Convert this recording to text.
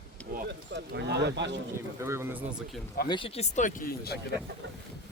Диви, вони знов закинули. У них якісь стойки інші.